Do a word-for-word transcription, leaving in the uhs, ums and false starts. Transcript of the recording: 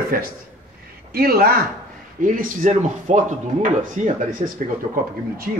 Fest. E lá, eles fizeram uma foto do Lula, assim, ó, dá licença pegar o teu copo aqui um minutinho.